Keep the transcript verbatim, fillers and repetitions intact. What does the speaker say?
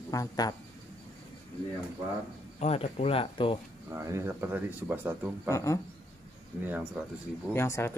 Mantap. Ini yang par. Oh, ada pula tuh. Nah, ini apa tadi, Subhastatum par. Uh-uh. Ini yang seratus ribu. Yang seratus.